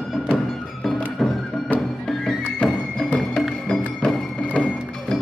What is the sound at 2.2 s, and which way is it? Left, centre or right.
Music, centre.